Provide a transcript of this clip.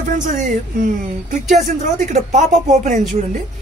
Friends, అది click చేసిన తర్వాత ఇక్కడ పాపప్ ఓపెన్ అయింది చూడండి.